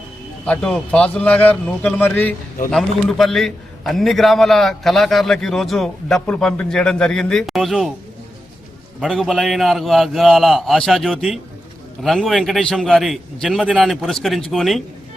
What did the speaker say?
అటు ఫాజుల్ నగర్, నూకలమర్రి, నమిలిగుండుపల్లి అన్ని గ్రామాల కళాకారులకి ఈరోజు డప్పులు పంపిణీ చేయడం జరిగింది. రోజు బడుగు బలహీన వర్గాల ఆశాజ్యోతి రంగు వెంకటేశం గారి జన్మదినాన్ని పురస్కరించుకొని